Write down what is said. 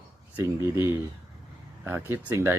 สิ่งดีๆคิดสิ่งใด